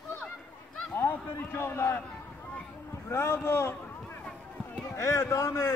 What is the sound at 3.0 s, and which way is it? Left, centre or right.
Speech, left.